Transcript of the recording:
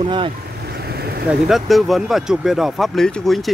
2 để những đất tư vấn và chụp bìa đỏ pháp lý cho quý anh chị.